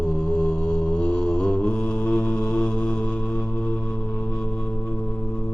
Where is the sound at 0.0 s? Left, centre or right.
Centre.